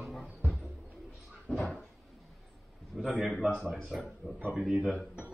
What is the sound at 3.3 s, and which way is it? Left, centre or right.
Speech, centre.